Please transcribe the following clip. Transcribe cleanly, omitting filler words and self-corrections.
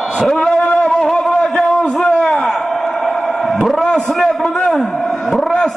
Sirdaryo Bahodir akamizni brasletmidi?